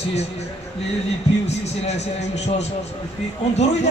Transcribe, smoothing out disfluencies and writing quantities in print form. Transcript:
Les pieds aussi, c'est la même chose. Et puis Android.